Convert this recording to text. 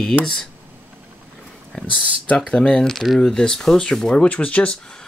And stuck them in through this poster board, which was just